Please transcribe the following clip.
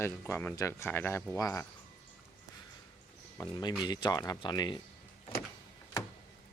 จนกว่ามันจะขายได้เพราะว่า มันไม่มีที่จอดนะครับตอนนี้